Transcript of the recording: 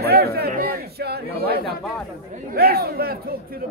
There's that body shot. I like that body. There's the left hook to the